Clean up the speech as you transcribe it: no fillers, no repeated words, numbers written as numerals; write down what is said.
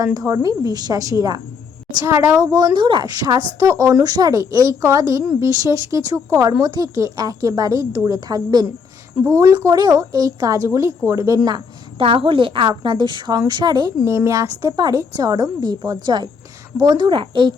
ধর্মী বিশ্বাসীরা। এছাড়াও বন্ধুরা, স্বাস্থ্য অনুসারে এই কদিন বিশেষ কিছু কর্ম থেকে একেবারেই দূরে থাকবেন। ভুল করেও এই কাজগুলি করবেন না, তাহলে আপনাদের সংসারে নেমে আসতে পারে চরম বিপর্যয়। বন্ধুরা, এই